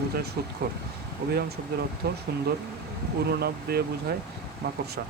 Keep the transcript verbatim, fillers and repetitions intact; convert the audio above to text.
বোঝায় সুদখোর। অভিরাম শব্দের অর্থ সুন্দর। ঊর্ণনাভ দিয়ে বোঝায় মাকড়সা।